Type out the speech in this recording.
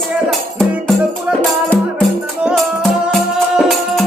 నీ కడుపుల తాళ పెట్టను.